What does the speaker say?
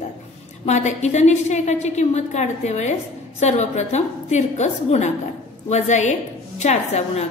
मग आता इथं निश्चयकाची किंमत काढते वेळेस सर्वप्रथम तिरकस गुणाकार, -1 4चा गुणाकार.